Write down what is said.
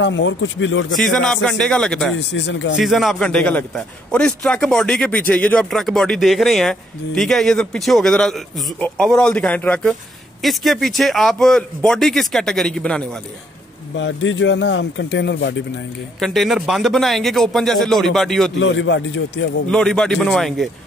हम और कुछ भी लोड करते हैं। सीजन आपका अंडे का लगता है? जी, सीजन का। सीजन आपका अंडे का लगता है। और इस ट्रक बॉडी के पीछे, ये जो आप ट्रक बॉडी देख रहे हैं, ठीक है, ये जरा पीछे हो गया, जरा ओवरऑल दिखाएं ट्रक। इसके पीछे आप बॉडी किस कैटेगरी की बनाने वाले हैं? बॉडी जो है ना, हम कंटेनर बॉडी बनाएंगे। कंटेनर बंद बनाएंगे कि ओपन, जैसे लोरी बॉडी होती है? लोरी बॉडी जो होती है वो। लोरी बॉडी बनवाएंगे।